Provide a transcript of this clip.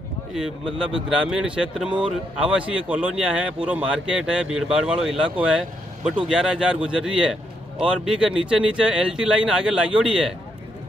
ये मतलब ग्रामीण क्षेत्र में आवासीय कॉलोनियाँ है, पूरा मार्केट है, भीड़ भाड़ वालो इलाको है, बटू 11,000 गुजर रही है और बी के नीचे नीचे LT line आगे लागोड़ी है।